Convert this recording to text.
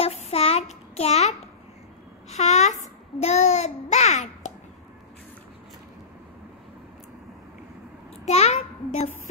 The fat cat has the bat. That the